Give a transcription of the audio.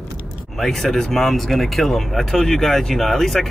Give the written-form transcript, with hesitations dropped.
Mike said his mom's gonna kill him. I told you guys, you know, at least I